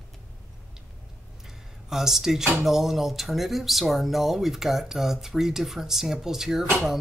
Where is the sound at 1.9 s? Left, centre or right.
Centre.